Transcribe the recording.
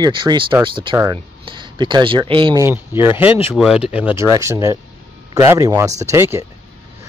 Your tree starts to turn because you're aiming your hinge wood in the direction that gravity wants to take it.